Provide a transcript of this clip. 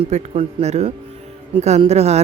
పెట్టుకుంటున్నారు. ఇంకా అందరూ.